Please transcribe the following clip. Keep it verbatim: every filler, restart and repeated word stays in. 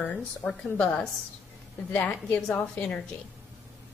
Or combusts, that gives off energy.